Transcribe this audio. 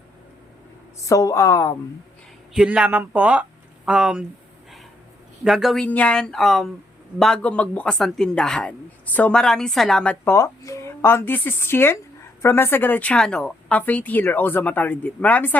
So, yun lamang po. Gagawin yan bago magbukas ng tindahan. So, maraming salamat po. This is Chin from Masagara Channel, a faith healer, also Mataridit. Maraming salamat.